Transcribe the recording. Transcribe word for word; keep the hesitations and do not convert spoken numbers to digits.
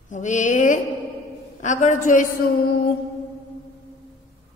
હવે આગળ જોઈશું.